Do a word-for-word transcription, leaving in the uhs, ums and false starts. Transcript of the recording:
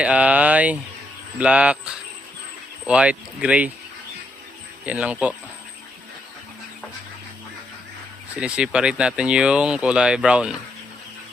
Ay black, white, gray. Yan lang po. Siniseparate natin yung kulay brown.